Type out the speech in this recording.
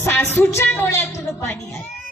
सासूच्या डोळ्यातून पाणी आलं.